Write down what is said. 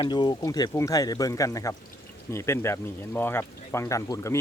อยู่กรุงเทพกรุงไทยได้เบิ่งกันนะครับ นี่เป็นแบบนี้เห็นบ่ครับฟังด้านพุ่นก็มี